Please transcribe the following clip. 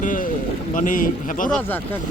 মানে হেফাজত। পুরা যাক।